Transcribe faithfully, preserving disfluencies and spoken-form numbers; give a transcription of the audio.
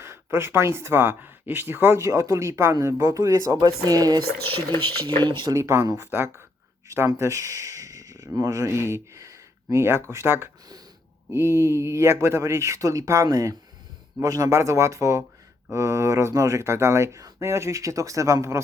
Proszę Państwa, jeśli chodzi o tulipany, bo tu jest obecnie jest trzydzieści dziewięć tulipanów, tak? Czy tam też może i, i jakoś tak. I jakby to powiedzieć, tulipany można bardzo łatwo e, rozmnożyć i tak dalej. No i oczywiście to chcę Wam po prostu.